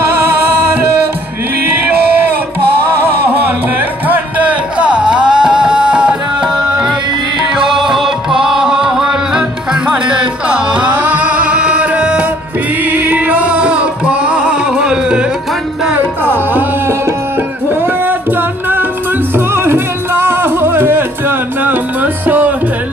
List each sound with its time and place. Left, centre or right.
0.2 s music: right
4.1 s music: centre
16.0 s music: right
19.3 s music: right